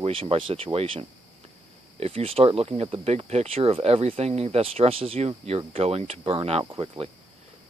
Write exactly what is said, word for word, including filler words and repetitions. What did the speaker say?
By situation. If you start looking at the big picture of everything that stresses you, you're going to burn out quickly.